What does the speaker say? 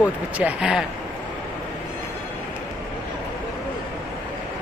बहुत पीछे है।